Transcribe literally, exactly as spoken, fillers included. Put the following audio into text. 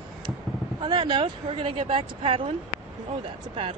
On that note, we're gonna get back to paddling. Oh, that's a paddle.